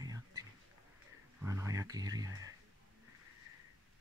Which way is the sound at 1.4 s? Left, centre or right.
Centre.